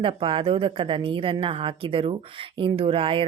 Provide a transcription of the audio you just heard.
ಪಾದೋದಕದ ನೀರನ್ನು ಹಾಕಿದರು. ಇಂದು ರಾಯರ.